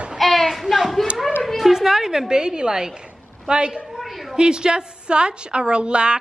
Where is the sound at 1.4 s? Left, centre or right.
Centre.